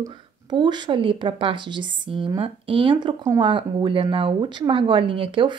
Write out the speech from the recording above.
Puxo ali para a parte de cima, entro com a agulha na última argolinha que eu